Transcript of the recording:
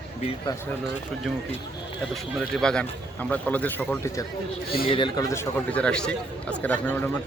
Bridge পাশে হলো সূর্যমুখী, এত সুন্দর একটি বাগান। আমরা কলেজের সকল টিচার, হিলি আইডিয়াল কলেজের সকল টিচার আসছি আজকে রাফিনা ম্যাডামের।